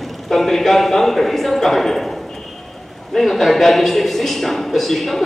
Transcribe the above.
तंत्रिका तंत्र, ये सब कहाँ गया? नहीं होता है। डाइजेस्टिव सिस्टम, तो सिस्टम।